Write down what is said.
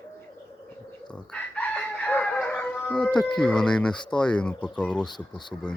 Так. Ну, такі вони й не стаї, ну поки в розсип особо.